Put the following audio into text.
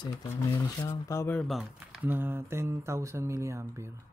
Ito, meron siyang power bank na 10,000 mAh.